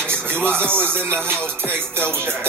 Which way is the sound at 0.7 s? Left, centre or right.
Right.